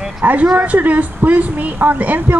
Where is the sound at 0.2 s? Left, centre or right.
Right.